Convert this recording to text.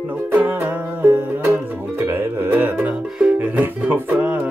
No fun. It ain't no fun.